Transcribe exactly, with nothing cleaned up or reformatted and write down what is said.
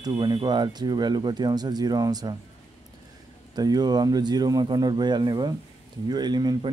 Two भनेको are थ्रीको value कति आउँछ? जिरो आउँछ। त यो हाम्रो जिरोमा कन्भर्ट भइहाल्ने भयो। यो एलिमेन्ट पनि।